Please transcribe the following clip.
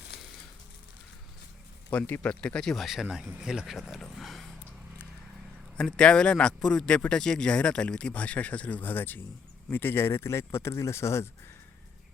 पण ती प्रत्येकाची भाषा नाही हे लक्षात आलं. आणि त्यावेळेला नागपूर विद्यापीठाची एक जाहिरात आली होती भाषाशास्त्र विभागाची. मी त्या जाहिरातीला एक पत्र दिलं सहज.